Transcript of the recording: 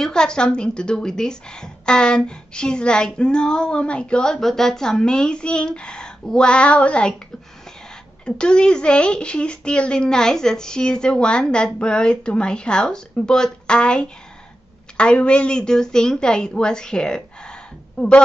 You have something to do with this. And she's like, no, oh my God, but that's amazing. Wow, like, to this day, she still denies that she's the one that brought it to my house, but I really do think that it was her. But